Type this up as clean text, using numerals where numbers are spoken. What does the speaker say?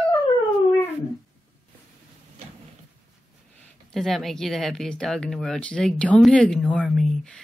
Does that make you the happiest dog in the world? She's like, don't ignore me.